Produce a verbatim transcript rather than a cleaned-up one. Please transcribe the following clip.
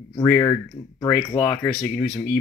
Rear brake locker so you can do some